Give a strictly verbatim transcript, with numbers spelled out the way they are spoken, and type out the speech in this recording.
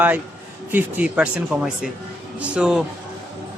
Fifty percent কমাইছে। So.